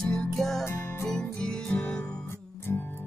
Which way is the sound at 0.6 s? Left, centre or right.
Left.